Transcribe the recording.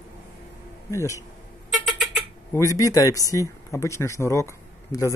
Видишь? USB Type-C, обычный шнурок для.